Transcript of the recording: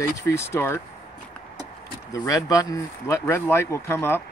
HV start. The red button, red light will come up.